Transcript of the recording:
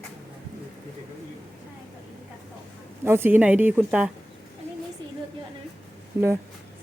ใช่เก้าอี้กัดโต๊ะค่ะ เอาสีไหนดีคุณตา อันนี้มีสีเลือกเยอะนะ เลย